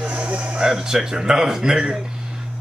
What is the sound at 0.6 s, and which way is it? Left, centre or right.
Speech, centre.